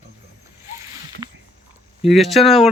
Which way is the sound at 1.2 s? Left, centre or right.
Centre.